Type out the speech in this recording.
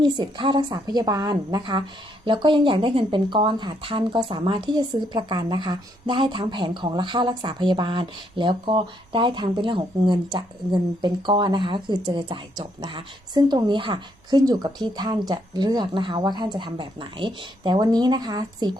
มีสิทธิ์ค่ารักษาพยาบาลนะคะ แล้วก็ยังอยากได้เงินเป็นก้อนค่ะ ท่านก็สามารถที่จะซื้อประกันนะคะ ได้ทั้งแผนของราคารักษาพยาบาล แล้วก็ได้ทั้งเป็นเรื่องของเงินจะเงินเป็นก้อนนะคะก็คือเจอจ่ายจบนะคะ ซึ่งตรงนี้ค่ะขึ้นอยู่กับที่ท่านจะเลือกนะคะ ว่าท่านจะทำแบบไหน แต่วันนี้นะคะสี